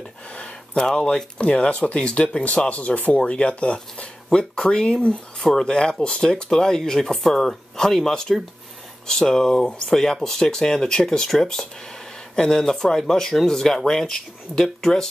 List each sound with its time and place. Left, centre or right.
0.3 s speech: centre